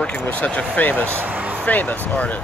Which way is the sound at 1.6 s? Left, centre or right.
Left.